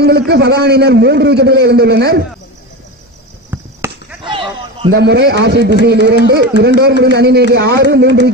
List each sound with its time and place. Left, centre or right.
0.0 s a man's voice: right
4.2 s a sound: right
4.9 s a man's voice: right